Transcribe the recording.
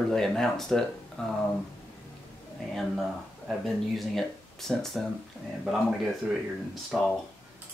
They announced it, and I've been using it since then, but I'm going to go through it here and install.